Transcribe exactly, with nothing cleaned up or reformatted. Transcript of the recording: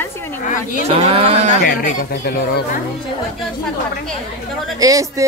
Ah, qué rico está este loroco, ¿no? Este.